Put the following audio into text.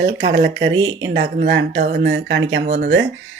കടലക്കറി ഉണ്ടാക്കുന്നതാണ് കേട്ടോ ഒന്ന് കാണിക്കാൻ പോകുന്നത്.